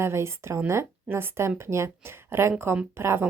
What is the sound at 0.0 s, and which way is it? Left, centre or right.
A woman's voice, right.